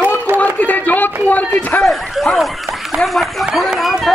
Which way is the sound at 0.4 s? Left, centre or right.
Left.